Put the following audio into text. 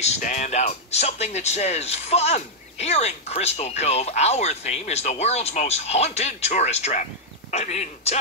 Stand out. Something that says fun. Here in Crystal Cove, our theme is the world's most haunted tourist trap. I mean,